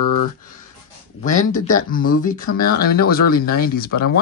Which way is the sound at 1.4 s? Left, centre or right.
Left.